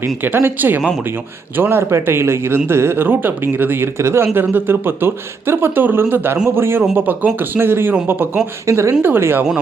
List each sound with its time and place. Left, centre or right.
0.3 s speech: right
1.9 s speech: right
8.6 s speech: right
9.0 s speech: right